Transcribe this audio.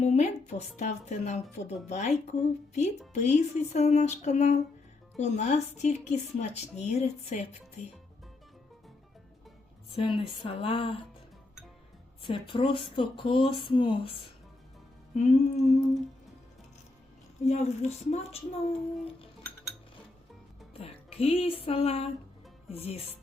Момент поставте нам вподобайку, підписуйся на наш канал. У нас тільки смачні рецепти. Це не салат, це просто космос. Як же смачно! Такий салат зі